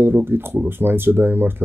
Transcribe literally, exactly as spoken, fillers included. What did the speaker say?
რო კითხულობს, მაინც რა დაემართა.